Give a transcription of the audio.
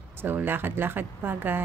So, lakad-lakad pa, guys.